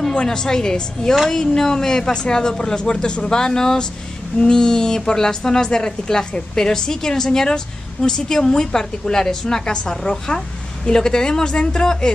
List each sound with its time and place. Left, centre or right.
0.1 s a woman's voice: centre